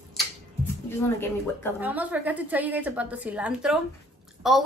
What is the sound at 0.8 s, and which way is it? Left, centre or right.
Speech, centre.